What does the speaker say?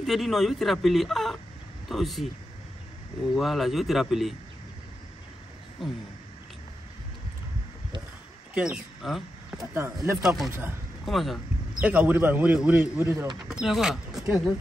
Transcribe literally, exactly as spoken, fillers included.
Je te dis non, je vais te rappeler. Ah, toi aussi. Voilà, je vais te rappeler. Hmm. quinze. Hein? Attends, lève-toi comme ça. Comment ça? Et quand vous wuri, wuri, wuri, dɔrɔn. Mais quoi? quinze.